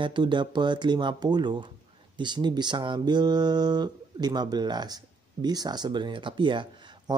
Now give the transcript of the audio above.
Itu dapat 50, di sini bisa ngambil 15. Bisa sebenarnya, tapi ya.